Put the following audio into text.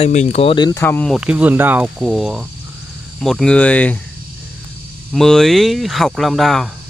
Mình có đến thăm một cái vườn đào của một người mới học làm đào.